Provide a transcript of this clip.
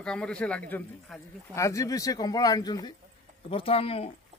କାମରେ ସେ ଲାଗିଛନ୍ତି। ଆଜି ବି ସେ କମ୍ବଳ ଆଣିଛନ୍ତି। ବର୍ତ୍ତମାନ।